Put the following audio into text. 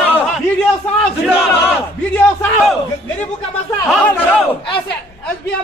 BDO साहब जिंदाबाद। BDO साहब, गरीबों का मसला हल करो। SBM।